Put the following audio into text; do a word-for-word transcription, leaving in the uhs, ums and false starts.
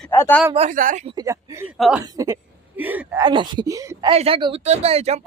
આ તારા બસ તારે મજા આ નથી. એ સાગો ઉતરતા એ જમ્પ.